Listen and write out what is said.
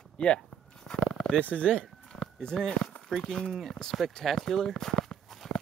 Yeah, this is it. Isn't it freaking spectacular?